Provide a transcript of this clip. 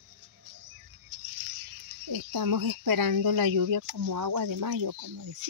Estamos esperando la lluvia como agua de mayo, como decía.